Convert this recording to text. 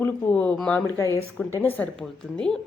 పులుపు మామిడికాయ వేసుకుంటేనే సరిపోతుంది.